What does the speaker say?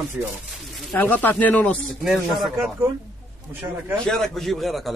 5 يورو. يعني القطعة 2.5. 2.5. مشاركاتكم؟ مشاركات؟ شارك بجيب غيرك.